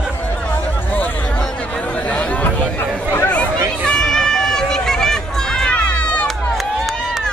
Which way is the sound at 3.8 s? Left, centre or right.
Centre.